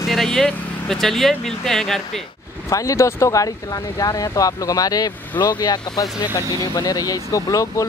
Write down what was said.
रहिए। तो चलिए मिलते हैं घर पे। फाइनली दोस्तों गाड़ी चलाने जा रहे हैं, तो आप लोग हमारे ब्लॉग या कपल्स में कंटिन्यू बने रहिए। इसको ब्लॉग बोलूँ।